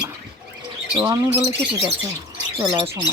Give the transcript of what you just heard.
তো আমি বলেছি ঠিক আছে চলে আসো।